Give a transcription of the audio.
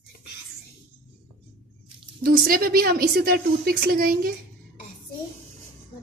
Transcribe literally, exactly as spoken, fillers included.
दूसरे पे भी हम इसी तरह टूथपिक्स लगाएंगे। ऐसे।